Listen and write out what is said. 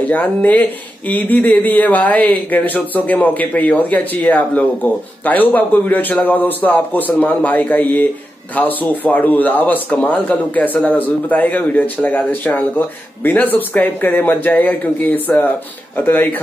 भाईजान ने ईदी दे दी है भाई गणेशोत्सव के मौके पे ही, और क्या चाहिए आप लोगों को। तो I hope आपको वीडियो अच्छा लगा हो दोस्तों। आपको सलमान भाई का ये धासु फाड़ू रावस कमाल का लुक कैसा लगा जरूर बताइएगा। वीडियो अच्छा लगा तो इस चैनल को बिना सब्सक्राइब करे मत जाएगा, क्योंकि इस तरह की।